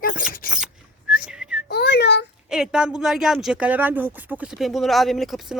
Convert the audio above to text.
Oğlum. Evet, ben bunlar gelmeyecek galiba. Ben bir hokus pokus yapayım. Bunları AVM'nin kapısına.